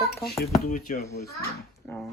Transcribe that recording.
Ще буду витягувати. А.